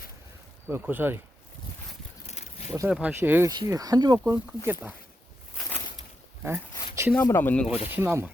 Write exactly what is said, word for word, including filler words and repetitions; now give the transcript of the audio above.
뭐 고사리. 고사리 밭이 한 주먹 끊, 끊겠다. 에? 취나물 한번 있는 거 보자. 취나물.